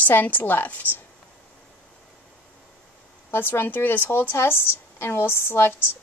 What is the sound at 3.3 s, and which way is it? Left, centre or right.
A woman's voice, left.